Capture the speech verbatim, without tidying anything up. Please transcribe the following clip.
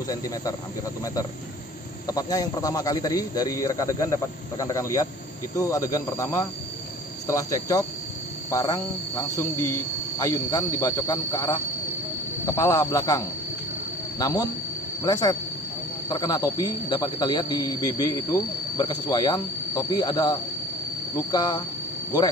Sentimeter, hampir satu meter. Tepatnya yang pertama kali tadi dari reka adegan dapat rekan-rekan lihat, itu adegan pertama setelah cekcok, parang langsung diayunkan, dibacokkan ke arah kepala belakang. Namun meleset, terkena topi, dapat kita lihat di B B itu berkesesuaian, topi ada luka gores.